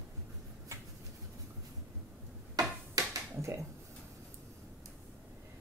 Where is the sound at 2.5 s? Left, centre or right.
Right.